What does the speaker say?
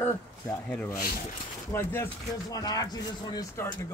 That header roast. Like this one, actually, this one is starting to go.